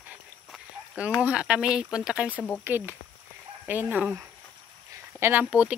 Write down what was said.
Kanguha kami, punta kami sa bukid. Ayan oh. Ayan ang putik.